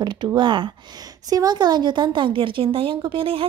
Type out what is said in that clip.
Berdua. Simak kelanjutan Takdir Cinta yang Kupilih.